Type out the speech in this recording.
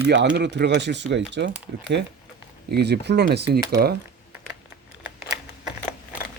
이 안으로 들어가실 수가 있죠. 이렇게 이게 이제 풀러냈으니까.